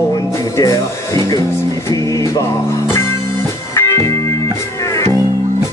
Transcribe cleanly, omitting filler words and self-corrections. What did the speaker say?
Won't you dare? He gives me fever.